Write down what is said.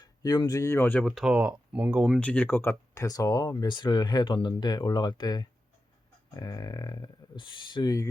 이 움직임이 어제부터 뭔가 움직일 것 같아서 매수를 해뒀는데 올라갈 때 수익.